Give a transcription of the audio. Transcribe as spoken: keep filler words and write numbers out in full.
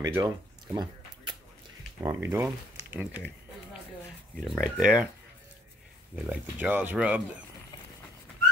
Me do 'em? Come on. Want me to do 'em? Okay. Get them right there. They like the jaws rubbed.